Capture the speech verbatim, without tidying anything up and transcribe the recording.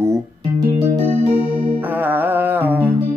U. A.